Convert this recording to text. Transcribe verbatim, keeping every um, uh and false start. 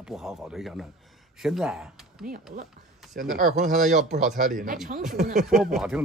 不好搞对象呢。现在没有了。现在二婚还得要不少彩礼呢。还成熟呢。说不好听。